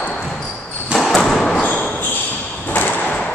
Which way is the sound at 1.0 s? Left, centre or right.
Centre.